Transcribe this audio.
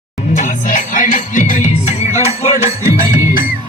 அழுத்தி வை, சூடம் கொடுத்து வை.